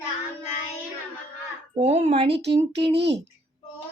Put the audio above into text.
ఓం మణికింకిణి.